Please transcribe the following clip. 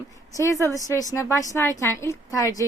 Çeyiz alışverişine başlarken ilk tercih